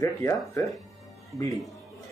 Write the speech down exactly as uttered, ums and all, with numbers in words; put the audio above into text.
या फिर बीड़ी।